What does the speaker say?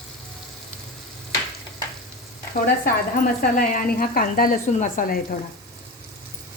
थोडा साधा मसाला आहे आणि हा कांदा लसूण मसाला आहे थोडा.